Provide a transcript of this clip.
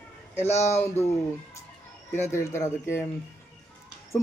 ಎಲ್ಲ ಒಂದು ಏನಂತ ಹೇಳ್ತಾರೆ ಅದಕ್ಕೆ.